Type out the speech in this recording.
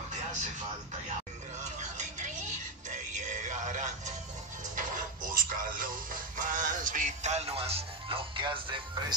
Te hace falta ya vendrá. Te llegará. Búscalo más vital no más lo que has de.